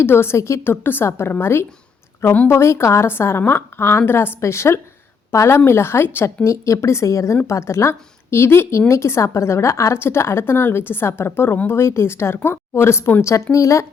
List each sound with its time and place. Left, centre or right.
0.0 s a woman's voice: left
2.2 s speech: left
2.5 s a woman's voice: left
13.2 s a woman's voice: left